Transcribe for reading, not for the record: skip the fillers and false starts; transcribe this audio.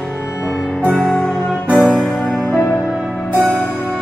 (no speech)